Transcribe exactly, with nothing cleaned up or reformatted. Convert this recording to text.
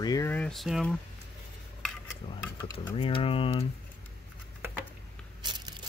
Rear, I assume. Go ahead and put the rear on.